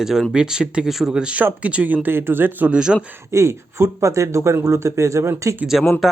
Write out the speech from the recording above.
যাবেন। বেডশিট থেকে শুরু করে সব কিছুই কিন্তু A to Z solution এই ফুটপাতের দোকানগুলোতে পেয়ে যাবেন। ঠিক যেমনটা।